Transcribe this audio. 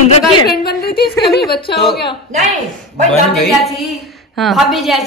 Girlfriend बन रही थी इसके, अभी बच्चा हो गया। नहीं भाई, दादी जैसी, हाँ। भाभी जैसी।